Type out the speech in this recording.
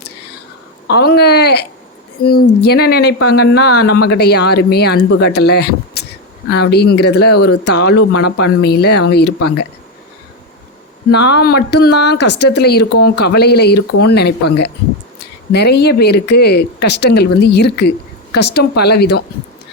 அவங்க என்ன நினைப்பாங்கன்னா, நம்மக்கிட்ட யாருமே அன்பு காட்டலை அப்படிங்கிறதுல ஒரு தாழ்வு மனப்பான்மையில் அவங்க இருப்பாங்க. நான் மட்டும்தான் கஷ்டத்தில் இருக்கோம், கவலையில் இருக்கோம்னு நினைப்பாங்க. நிறைய பேருக்கு கஷ்டங்கள் வந்து இருக்குது. கஷ்டம் பல விதம்.